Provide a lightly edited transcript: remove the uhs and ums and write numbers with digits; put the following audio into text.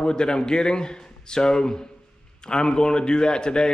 Wood that I'm getting. So I'm going to do that today.